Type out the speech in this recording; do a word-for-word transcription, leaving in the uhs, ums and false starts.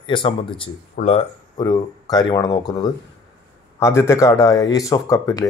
സംബന്ധിച്ച് ഉള്ള ഒരു കാര്യമാണ് നോക്കുന്നത്. ആദ്യത്തെ കാർഡായ ഏസ് ഓഫ് കപ്പിൽ.